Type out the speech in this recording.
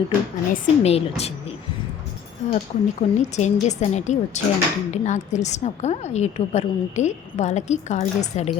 YouTube అనేసి mail వచ్చింది. కొన్ని కొన్ని చేంజెస్ అనేటివి వచ్చాయంటండి. నాకు తెలిసిన ఒక యూట్యూబర్ ఉంటే వాళ్ళకి కాల్ చేసి అడిగాను.